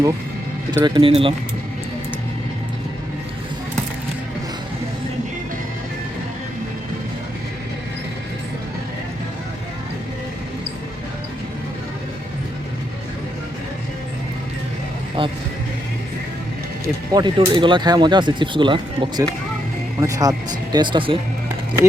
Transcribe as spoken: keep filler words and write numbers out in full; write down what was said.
এটার একটা নিয়ে নিলাম। আর এই পটেটোর এগুলা খাওয়া মজা আছে, চিপসগুলা বক্সের অনেক স্বাদ, টেস্ট আছে। এই।